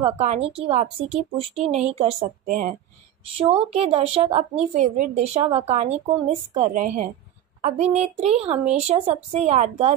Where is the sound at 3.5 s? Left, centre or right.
Right.